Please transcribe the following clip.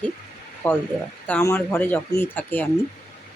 ফল দেওয়ার। তা আমার ঘরে যখনই থাকে আমি।